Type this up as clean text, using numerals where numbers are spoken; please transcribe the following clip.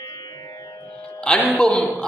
அன்பும்.